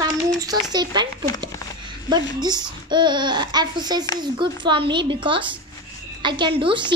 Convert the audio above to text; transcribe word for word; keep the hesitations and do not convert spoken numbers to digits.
Samosa shape and put. But this uh, A four size is good for me because I can do.